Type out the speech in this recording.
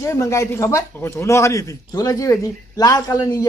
કેવી મંગાવી હતી ખબર? ઝોલો હારી હતી. ઝોલો જેવી હતી, લાલ કલરની.